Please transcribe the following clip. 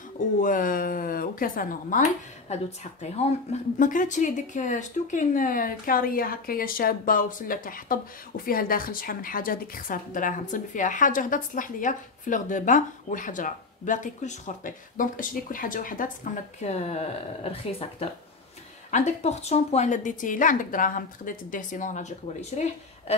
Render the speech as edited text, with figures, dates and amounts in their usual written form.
وكاسه normal، هادو تسحقيهم. ما كانت تشري ديك شتو كاين carré هكايا شابه وسله تاع حطب وفيها لداخل شحال من حاجة، ديك خسارة الدراهم، تصيبي فيها حاجة وحده تصلح ليا fleur de bain والحجرة، باقي كلش خرطي. Donc اشري كل حاجة وحده تسقم لك رخيص أكثر. عندك porte-shampoing الا ديتي، لا عندك دراهم تقدري تديه، sinon راجلك هو اللي يشريه.